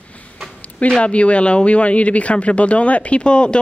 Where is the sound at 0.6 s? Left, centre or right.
Left.